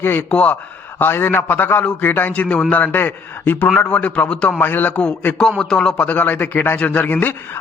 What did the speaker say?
ఎక్కువ ఏదైనా పథకాలు కేటాయించింది ఉందనంటే ఇప్పుడున్నటువంటి ప్రభుత్వం మహిళలకు ఎక్కువ మొత్తంలో పథకాలు అయితే కేటాయించడం జరిగింది.